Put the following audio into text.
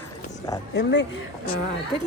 એમ નહીં, કેટલી.